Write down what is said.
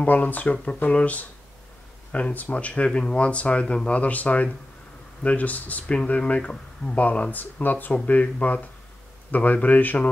Balance your propellers, and it's much heavy in one side and the other side. They just spin, they make a balance, not so big, but the vibration.